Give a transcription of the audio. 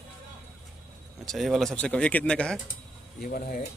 अच्छा, ये वाला सबसे कम, ये कितने का है? ये वाला है।